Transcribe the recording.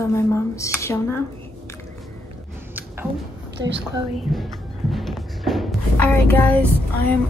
My mom's chill now. Oh, there's Chloe. Alright guys, I am